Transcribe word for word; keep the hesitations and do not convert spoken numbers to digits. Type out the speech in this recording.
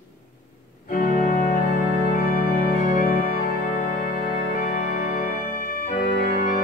(no speech)